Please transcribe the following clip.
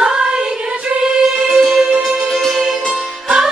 Lying in a dream.